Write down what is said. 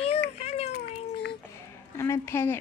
Hello, Remy. I'm gonna pet it.